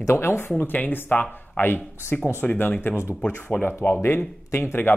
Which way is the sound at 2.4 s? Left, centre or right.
Left.